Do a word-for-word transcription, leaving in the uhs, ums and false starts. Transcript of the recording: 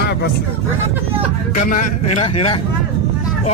Ah, pues. Cana, mira, mira.